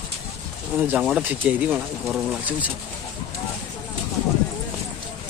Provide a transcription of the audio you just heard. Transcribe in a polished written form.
জামাটা ফিকিয়ে দিই, গরম লাগছে বুঝছো।